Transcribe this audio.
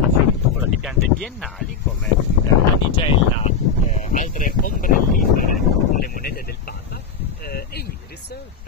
Fioritura di piante biennali come la nigella, altre ombrellifere, le monete del Papa e gli iris.